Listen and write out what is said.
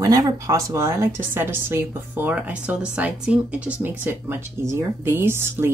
Whenever possible, I like to set a sleeve before I sew the side seam. It just makes it much easier. These sleeves